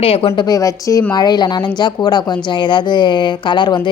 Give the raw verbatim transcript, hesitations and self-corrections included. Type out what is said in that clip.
கூடையை கொண்டு போய் வச்சு மழையில் நனைஞ்சா கூடை கொஞ்சம் ஏதாவது கலர் வந்து.